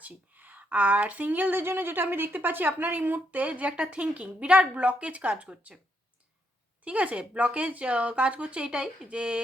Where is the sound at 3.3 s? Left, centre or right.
Right.